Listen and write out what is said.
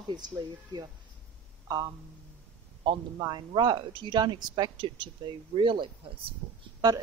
Obviously, if you're on the main road, you don't expect it to be really peaceful. But